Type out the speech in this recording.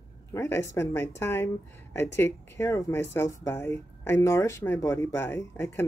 Right? I spend my time, I take care of myself by, I nourish my body by, I